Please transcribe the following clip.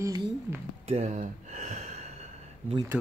Linda! Muito.